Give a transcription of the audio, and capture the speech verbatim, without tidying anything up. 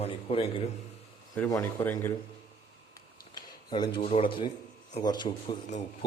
മണിക്കൂറെങ്കിലും ഒരു മണിക്കൂറെങ്കിലും ഇളം ചൂടുവെള്ളത്തിൽ കുറച്ച് ഉപ്പ് ഉപ്പ്.